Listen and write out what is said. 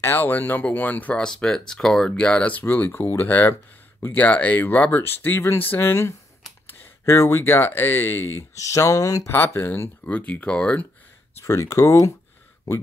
Allen, number 1 prospects card guy. That's really cool to have. We got a Robert Stevenson. Here we got a Sean Poppen rookie card. It's pretty cool. We